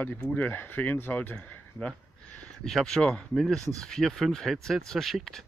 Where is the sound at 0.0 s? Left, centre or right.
Left.